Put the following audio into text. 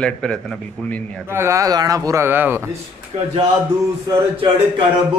Flat पे रहते ना, बिल्कुल नींद नहीं आती। गा गाना पूरा गा। इश्क का जादू सर चढ़ कर।